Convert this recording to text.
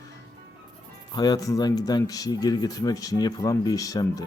Hayatınızdan giden kişiyi geri getirmek için yapılan bir işlemdir.